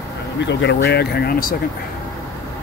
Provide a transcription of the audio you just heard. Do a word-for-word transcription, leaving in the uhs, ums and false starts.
Let me go get a rag. Hang on a second.